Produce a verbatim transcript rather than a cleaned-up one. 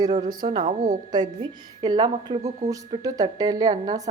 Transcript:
ಇರೋರು. ಸೊ ನಾವು ಹೋಗ್ತಾ ಇದ್ವಿ. ಎಲ್ಲ ಮಕ್ಳಿಗೂ ಕೂರಿಸ್ಬಿಟ್ಟು ತಟ್ಟೆಯಲ್ಲಿ ಅನ್ನ.